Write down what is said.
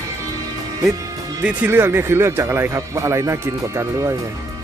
นี่ที่เลือกเนี่ยคือเลือกจากอะไรครับ ว่าอะไรน่ากินกว่ากันหรือว่ายังไง